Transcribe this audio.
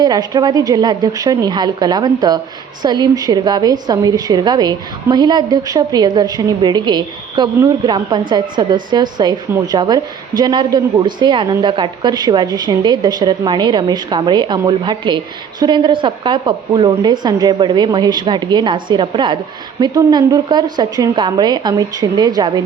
राष्ट्रवादी जिल्हाध्यक्ष निहाल कलावंत, सलीम शिरगावे, समीर शिरगावे, महिला अध्यक्ष प्रियदर्शनी बेडगे, कबनूर ग्रामपंचायत सदस्य सैफ मुजावर, जनार्दन गोडसे, आनंदा काटकर, शिवाजी शिंदे, दशरथ माने, रमेश कांबळे, अमोल भाटले, सुरेंद्र सपकाळ, पप्पू लोंढे, संजय बडवे, महेश घाटगे, नासिर अपराध, मिथुन नंदुरकर, सचिन कांबळे, अमित शिंदे, जावेद.